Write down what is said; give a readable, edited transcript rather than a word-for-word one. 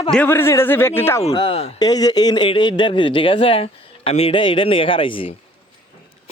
দিয়ে পড়েছে, এটা যে ব্যক্তি টাউট। এই যে এই 1.5 কেজি, ঠিক আছে, আমি এটা নিয়ে খারাইছি।